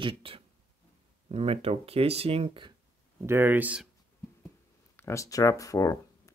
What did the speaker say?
Metal casing. There is a strap for